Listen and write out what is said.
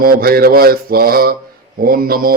భైరవాయ స్వాహ. ఓం నమో.